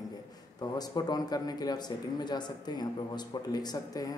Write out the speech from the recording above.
तो hotspot on करने के लिए आप सेटिंग में जा सकते हैं, यहाँ पे हॉटस्पॉट लिख सकते हैं।